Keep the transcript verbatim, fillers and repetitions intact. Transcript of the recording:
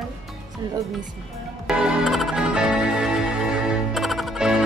Sa loob mismo.